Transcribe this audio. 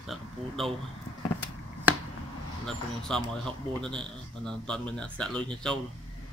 តែកំពូលដូងនៅពងសំឲ្យ64ទៅនេះប៉ុន្តែមិនទាន់មានអ្នកសាក់លុយគ្នាចូល។